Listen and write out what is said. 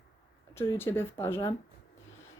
Czyli ciebie w parze.